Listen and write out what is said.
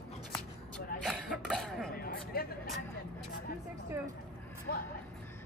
2-6-2. What?